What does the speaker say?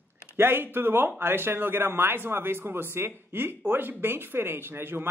E aí, tudo bom? Alexandre Nogueira mais uma vez com você e hoje bem diferente, né, Gil?